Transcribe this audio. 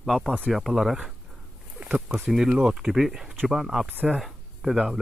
Lapası yapılarak tıpkı sinirli ot gibi çıban apse tedavi.